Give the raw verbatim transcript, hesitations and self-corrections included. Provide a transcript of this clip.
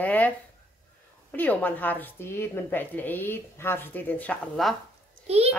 واليوم نهار جديد من بعد العيد، نهار جديد ان شاء الله.